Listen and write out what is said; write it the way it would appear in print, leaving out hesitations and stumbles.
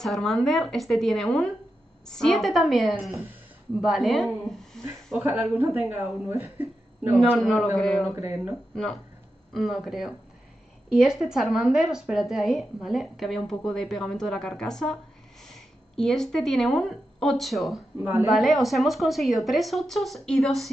Charmander, este tiene un 7 también. Vale. Ojalá alguno tenga un 9. No, no lo creo. No lo creen, ¿no? No, no creo. Y este Charmander, espérate ahí, ¿vale? Que había un poco de pegamento de la carcasa. Y este tiene un 8, ¿vale? O sea, hemos conseguido 3 8 y 2